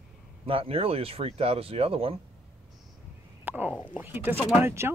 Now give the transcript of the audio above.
Not nearly as freaked out as the other one. Oh, he doesn't want to jump.